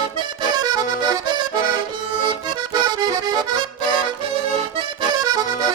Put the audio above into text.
(no speech)